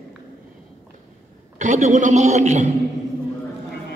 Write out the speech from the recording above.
Kanti kunamandla.